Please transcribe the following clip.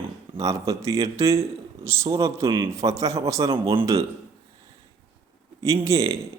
48, சூரத்துல் ஃபத்தஹ் வசனம் 1. இங்கே.